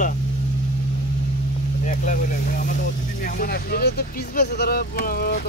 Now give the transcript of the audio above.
একলা বলেন, আমাদের অতিথি মেহমান আসলো। এটা তো পিস বেছে তারা মনে করো।